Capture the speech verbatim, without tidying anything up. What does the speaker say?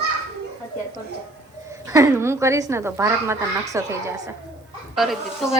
અત્યારે કરજે. હું કરીશ ને તો ભારત માતા નકશો થઈ જશે. કરી દીધું.